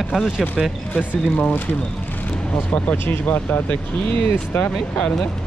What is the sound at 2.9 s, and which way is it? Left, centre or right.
Speech, left.